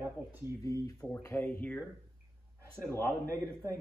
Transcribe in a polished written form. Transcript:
Apple TV 4K here. I said a lot of negative things.